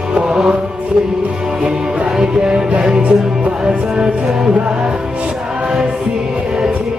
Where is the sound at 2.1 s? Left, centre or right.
Centre.